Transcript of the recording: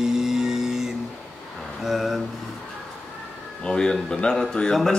Amin. Mau yang benar atau yang